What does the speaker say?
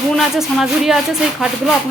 আছে, সোনাঝুরি আছে, সেই খাটগুলো।